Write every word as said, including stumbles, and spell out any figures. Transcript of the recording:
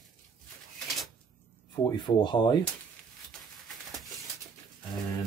forty-four high, and